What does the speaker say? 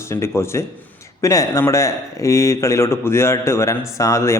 Assistant coach. പിന്നെ നമ്മുടെ ഈ കളിയിലോട്ട് പുതിയതായിട്ട് വരാൻ സാധ്യത.